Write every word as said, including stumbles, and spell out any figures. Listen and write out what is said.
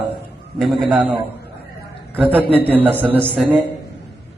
ನಿಮಗೆ ನಾನು ಕೃತಜ್ಞತೆಯನ್ನು ಸಲ್ಲಿಸ್ತೇನೆ.